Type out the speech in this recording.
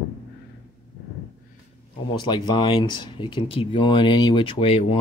Almost like vines. It can keep going any which way it wants.